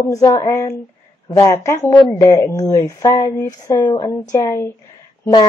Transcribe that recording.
Ông Gioan và các môn đệ người Pha-ri-sêu ăn chay, mà.